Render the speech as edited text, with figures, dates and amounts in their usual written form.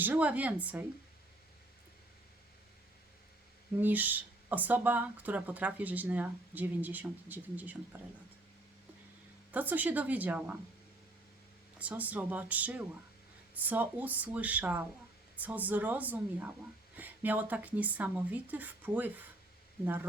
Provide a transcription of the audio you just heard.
Żyła więcej niż osoba, która potrafi żyć na 90, 90 parę lat. To, co się dowiedziała, co zobaczyła, co usłyszała, co zrozumiała, miało tak niesamowity wpływ na